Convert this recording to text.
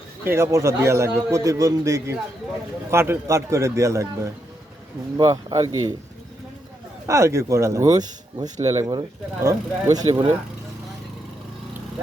টাকা পয়সা দেওয়া লাগবে, প্রতিবন্ধী কি কাট কাট করে দেওয়া লাগবে। বাহ, আর কি? আর কি করা লাগবে? ঘুষ ঘুষ লে লাগবে না? হ্যাঁ? ঘুষ লেবো না?